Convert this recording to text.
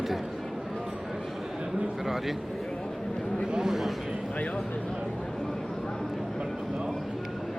Феррарі.